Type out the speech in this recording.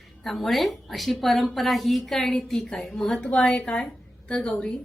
त्यामुळे अशी परंपरा ही काय आणि ती काय, महत्व आहे काय तर गौरी.